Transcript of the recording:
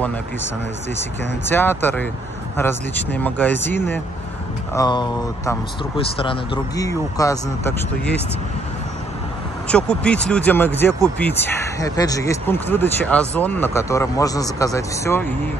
Написано здесь и кинотеатр, и различные магазины. Там с другой стороны другие указаны, так что есть что купить людям и где купить. И опять же, есть пункт выдачи Озон, на котором можно заказать все и